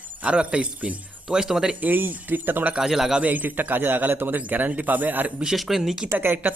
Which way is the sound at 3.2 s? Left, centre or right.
Right.